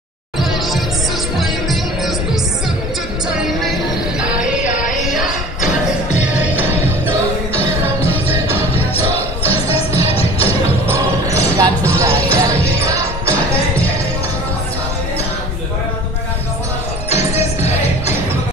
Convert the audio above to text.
গান শুনলে হাসে আর।